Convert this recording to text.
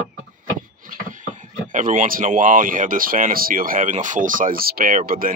Every once in a while you have this fantasy of having a full-size spare, but then